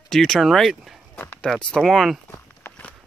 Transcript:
Do you turn right? That's the one.